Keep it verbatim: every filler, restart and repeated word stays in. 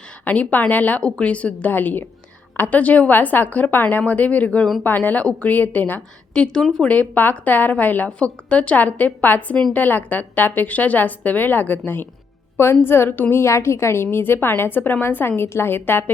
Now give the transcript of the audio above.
आणि पाण्याला उकळीसुद्धा आली आहे. आता जेव्हा साखर पाण्यामध्ये विरघळून पाण्याला उकळी येते ना, तिथून पुढे पाक तयार व्हायला फक्त चार ते पाच मिनटं लागतात, त्यापेक्षा जास्त वेळ लागत नाही. पण जर तुम्ही या ठिकाणी मी जे पाण्याचं प्रमाण सांगितलं आहे त्यापेक्षा